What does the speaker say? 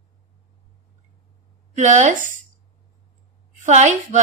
plus 5.